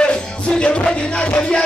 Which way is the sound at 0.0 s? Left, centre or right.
Left.